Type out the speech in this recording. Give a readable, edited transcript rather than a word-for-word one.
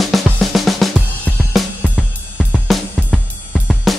(no speech)